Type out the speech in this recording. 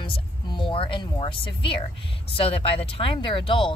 More and more severe, so that by the time they're adults,